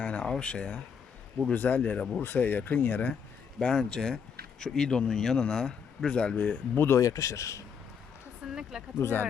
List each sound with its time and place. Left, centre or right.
0.0 s speech: centre
1.5 s speech: left
2.2 s speech: left
3.6 s a man's voice: centre
7.0 s speech: left
8.4 s a sound: centre
9.0 s speech: left